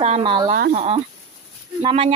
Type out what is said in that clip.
Malah, heeh. Namanya.